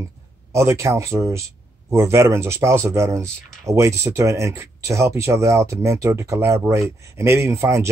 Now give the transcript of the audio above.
other counselors who are veterans or spouse of veterans a way to sit there and to help each other out, to mentor, to collaborate, and maybe even find